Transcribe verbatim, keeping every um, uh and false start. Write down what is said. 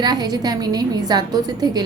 आहे जिथे आम्ही नेहमी जातोच इथे गेले.